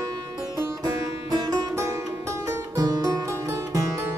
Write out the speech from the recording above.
(no speech)